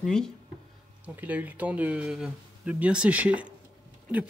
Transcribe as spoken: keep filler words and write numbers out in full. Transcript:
Nuit. Donc il a eu le temps de, de bien sécher.